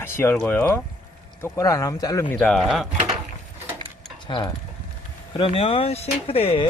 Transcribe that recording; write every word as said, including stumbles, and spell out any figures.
다시 열고요. 똑바로 안 하면 자릅니다. 자, 그러면 싱크대에